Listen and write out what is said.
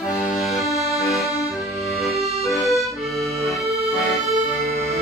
(no speech)